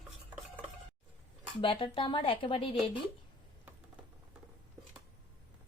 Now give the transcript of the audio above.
ব্যাটারটা আমার একেবারেই রেডি।